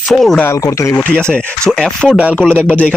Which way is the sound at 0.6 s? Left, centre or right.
Left.